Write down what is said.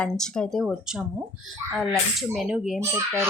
లంచ్కి అయితే వచ్చాము. లంచ్ మెనూ ఏం పెట్టారు?